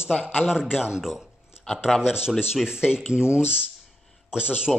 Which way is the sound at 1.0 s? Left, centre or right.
Centre.